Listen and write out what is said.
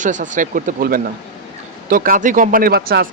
Subscribe করতে ভুলবেন না। তো কাজী কোম্পানির বাচ্চা।